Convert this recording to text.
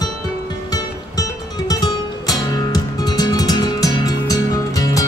(no speech)